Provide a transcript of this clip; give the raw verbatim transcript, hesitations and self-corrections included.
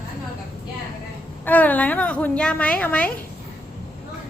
นอนกับคุณย่าก็ได้ เออหลังนั้นนอนกับคุณย่าไหมเอาไหม